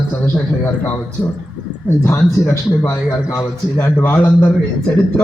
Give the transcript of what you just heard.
చంద్రశేఖర్ గారు కావచ్చు, ఝాన్సీ లక్ష్మీబాయి గారు కావచ్చు, ఇలాంటి వాళ్ళందరి చరిత్ర.